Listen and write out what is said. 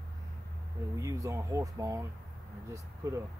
that we use on a horse barn. I just put a